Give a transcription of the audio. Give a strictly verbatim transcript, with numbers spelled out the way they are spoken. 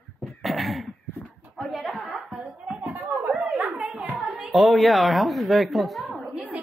Ồ, vậy đó hả? Ừ, cái đấy là bán một lắm đấy nè. Oh yeah, our house is very close.